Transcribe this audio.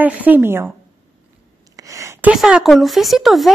Ευθύμιο. Και θα ακολουθήσει το